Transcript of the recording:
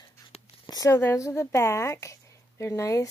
So those are the back. They're nice.